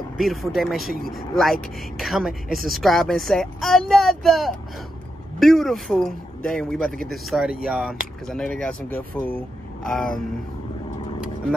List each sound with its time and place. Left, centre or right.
0.2 s speech: centre